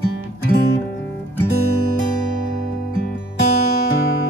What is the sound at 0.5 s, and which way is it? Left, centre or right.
Music, left.